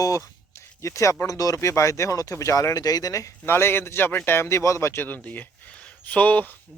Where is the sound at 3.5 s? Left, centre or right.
Left.